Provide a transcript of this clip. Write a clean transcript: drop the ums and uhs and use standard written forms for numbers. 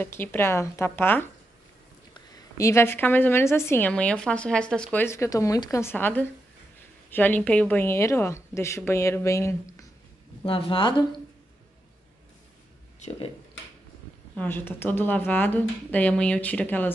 Aqui pra tapar. E vai ficar mais ou menos assim. Amanhã eu faço o resto das coisas, porque eu tô muito cansada. Já limpei o banheiro, ó. Deixo o banheiro bem lavado. Deixa eu ver. Ó, já tá todo lavado. Daí amanhã eu tiro aquelas